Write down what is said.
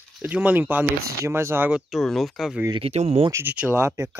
Eu dei uma limpada nesse dia, mas a água tornou a ficar verde. Aqui tem um monte de tilápia.